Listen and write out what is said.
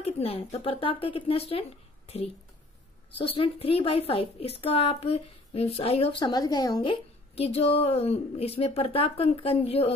कितना है, तो प्रताप का कितना student 3। So student 3/5। इसका आप I hope समझ गए होंगे कि जो इसमें प्रताप का